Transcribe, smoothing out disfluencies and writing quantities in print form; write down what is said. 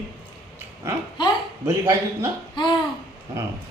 हा? हा? भजी खायचीत ना? हा. हां.